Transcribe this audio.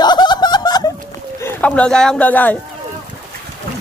Không được rồi, không được rồi.